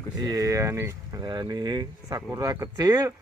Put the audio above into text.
Iya nih. Nah, ini sakura kecil.